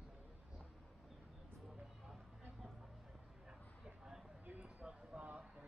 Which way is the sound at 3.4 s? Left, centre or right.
Centre.